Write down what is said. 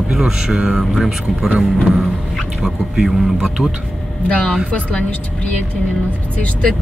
Copiilor și vrem să cumpărăm la copii un batut. Da, am fost la niște prieteni în ospiție și tot.